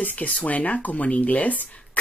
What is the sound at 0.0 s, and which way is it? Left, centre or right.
Speech, left.